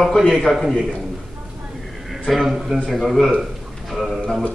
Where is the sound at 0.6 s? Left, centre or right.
Centre.